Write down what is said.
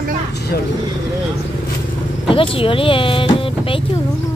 Thì có chịu đi bé chưa luôn.